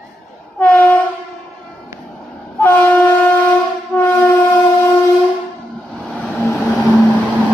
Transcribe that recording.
(no speech)